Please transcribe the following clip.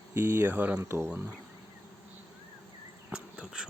І є гарантовано. Так що.